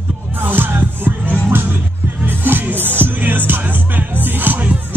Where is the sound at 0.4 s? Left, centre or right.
Right.